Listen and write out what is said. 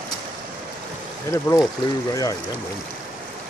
Är det blåfluga? Jajamän.